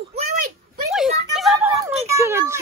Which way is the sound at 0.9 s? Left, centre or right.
Centre.